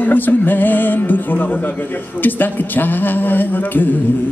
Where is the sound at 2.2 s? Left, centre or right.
Left.